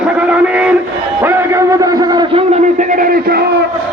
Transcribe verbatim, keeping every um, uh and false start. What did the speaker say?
শাখার আমির, বড়াইগ্রাম উপজেলা শাখার সংগ্রামী সেক্রেটারি সহ।